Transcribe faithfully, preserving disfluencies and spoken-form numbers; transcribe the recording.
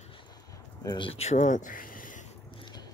There's a truck.